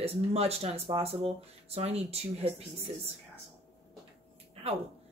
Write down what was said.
As much done as possible, so I need 2 headpieces. Ow.